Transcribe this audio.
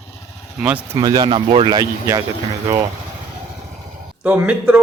મસ્ત મજાના બોર્ડ લાગી ગયા છે, તમે જુઓ. તો મિત્રો.